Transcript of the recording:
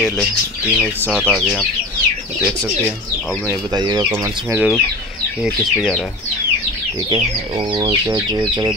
ले तीन एक साथ आ गए, आप देख सकते हैं। अब मुझे बताइएगा कमेंट्स में ज़रूर कि ये किस पे जा रहा है, ठीक है। और क्या जो चले।